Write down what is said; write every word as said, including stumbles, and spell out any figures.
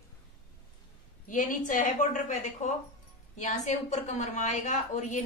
ये नीचे है बॉर्डर पे, देखो यहाँ से ऊपर कमर में आएगा और ये।